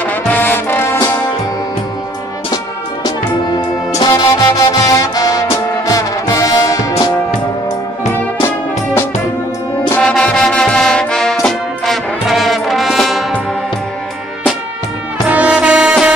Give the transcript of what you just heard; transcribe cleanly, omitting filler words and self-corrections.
(no speech)